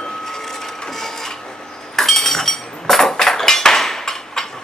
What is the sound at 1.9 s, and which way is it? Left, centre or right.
Clink, centre.